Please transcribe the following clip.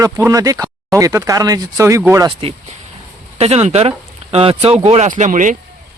पूर्ण ते खाऊन घेतात, कारण याची चव ही गोड असते. त्याच्यानंतर चव गोड असल्यामुळे.